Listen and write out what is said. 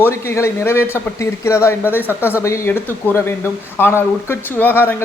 கோரிக்கைகளை நிறைவேற்றப்பட்டிருக்கிறதா என்பதை சட்டசபையில் எடுத்துக் கூற வேண்டும். ஆனால் உட்கட்சி விவகாரங்களை.